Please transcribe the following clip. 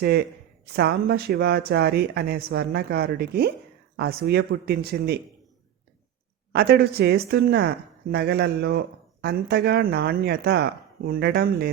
సాంబ శివాచారి అనే స్వర్ణకారుడికి అసూయ పుట్టించింది. అతడు చేస్తున్న నగలల్లో అంతగా నాణ్యత ఉండటం లేదు.